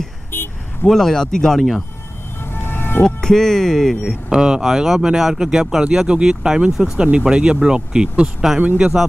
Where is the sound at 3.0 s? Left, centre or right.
Centre.